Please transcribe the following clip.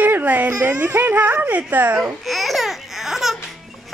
Here, Landon. You can't hide it though.